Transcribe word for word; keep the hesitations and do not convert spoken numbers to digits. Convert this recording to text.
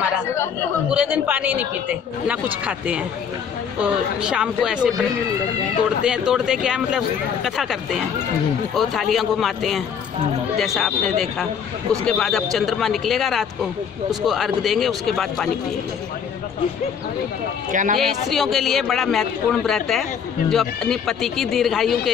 हमारा पूरे दिन पानी नहीं पीते, ना कुछ खाते हैं। और शाम को ऐसे व्रत तोड़ते हैं, तोड़ते क्या है मतलब कथा करते हैं और थालियाँ घुमाते हैं जैसा आपने देखा। उसके बाद अब चंद्रमा निकलेगा रात को, उसको अर्घ देंगे, उसके बाद पानी पिएंगे। क्या नाम? ये स्त्रियों के लिए बड़ा महत्वपूर्ण व्रत है जो अपने पति की दीर्घायु के।